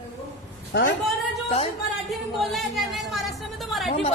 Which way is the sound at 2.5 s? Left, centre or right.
Centre.